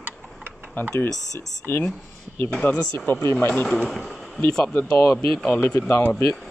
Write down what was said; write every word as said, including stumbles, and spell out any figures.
until it sits in. If it doesn't sit properly, you might need to lift up the door a bit or lift it down a bit.